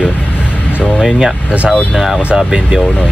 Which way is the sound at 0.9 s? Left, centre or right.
Centre.